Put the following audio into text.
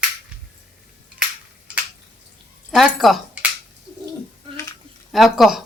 Ecco. Ecco.